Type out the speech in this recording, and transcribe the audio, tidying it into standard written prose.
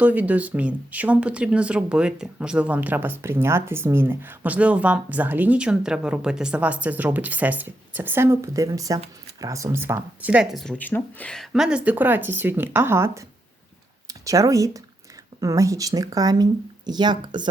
Готові до змін, що вам потрібно зробити, можливо, вам треба сприйняти зміни, можливо, вам взагалі нічого не треба робити, за вас це зробить Всесвіт. Це все ми подивимося разом з вами. Сідайте зручно. У мене з декорації сьогодні агат, чароїд, магічний камінь, як